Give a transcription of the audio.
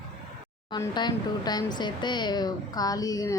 One time two times అయితే ఖాళీ.